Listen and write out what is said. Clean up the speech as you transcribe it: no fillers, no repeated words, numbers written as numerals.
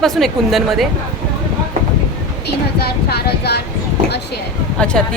पासून आहे कुंदनमध्ये? 3000, 4000 असे आहे. अच्छा.